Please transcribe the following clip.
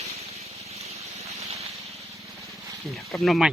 นี่แหละกับหน่อไม้